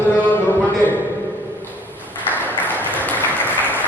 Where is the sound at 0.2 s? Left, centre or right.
Left.